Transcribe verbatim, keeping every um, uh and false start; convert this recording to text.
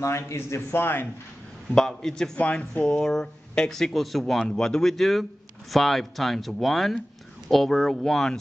Nine is defined, but it's defined for x equals to one. What do we do? five times one over one.